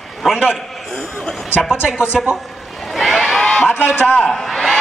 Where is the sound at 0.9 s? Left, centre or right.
Centre.